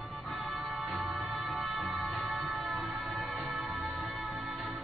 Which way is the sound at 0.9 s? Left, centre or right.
Centre.